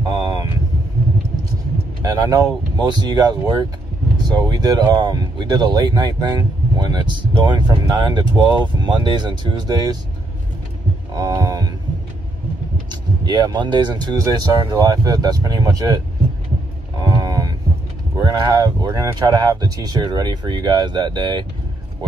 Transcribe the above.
And I know most of you guys work, so we did a late night thing when it's going from 9 to 12 Mondays and Tuesdays. Yeah, Mondays and Tuesdays starting July 5th. That's pretty much it. We're gonna try to have the t-shirt ready for you guys that day.